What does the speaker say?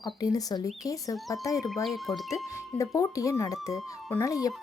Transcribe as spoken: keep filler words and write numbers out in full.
அப்படின்னு சொல்லி கேசவ் பத்தாயிரம் ரூபாயை கொடுத்து இந்த போட்டியை நடத்து, உன்னால்.